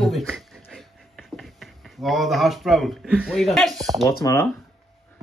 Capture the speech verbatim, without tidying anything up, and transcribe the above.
Oh, the hash brown. What you got? Yes! What's the matter?